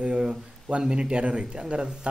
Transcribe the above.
1 minute error ಐತೆ. ಹಂಗಾರೆ ಅದು.